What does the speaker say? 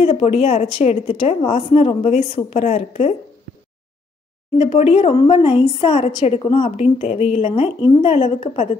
இதை பொடியை அரைச்சி எடுத்துட்டு வாசனை ரொம்பவே சூப்பராக இருக்குது. இந்த பொடியை ரொம்ப நைஸாக அரைச்சி எடுக்கணும் அப்படின்னு தேவையில்லைங்க. இந்த அளவுக்கு பதத்தில்.